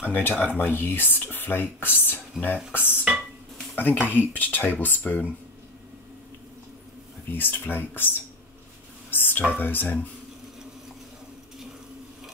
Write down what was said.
I'm going to add my yeast flakes next. I think a heaped tablespoon of yeast flakes. Stir those in.